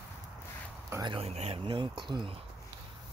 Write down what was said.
I don't even have no clue.